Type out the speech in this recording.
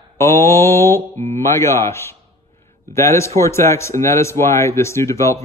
Oh my gosh. That is Cortex, and that is why this new development